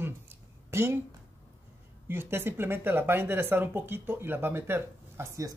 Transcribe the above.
pin y usted simplemente las va a enderezar un poquito y las va a meter. Así es.